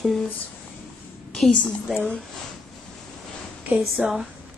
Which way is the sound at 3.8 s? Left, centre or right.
Centre.